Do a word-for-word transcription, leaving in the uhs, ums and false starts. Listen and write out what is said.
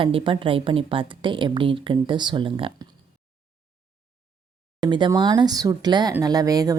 கண்டிப்பாக ட்ரை பண்ணி பார்த்துட்டு எப்படி இருக்குன்ட்டு சொல்லுங்கள். மிதமான சூட்டில் நல்லா வேக.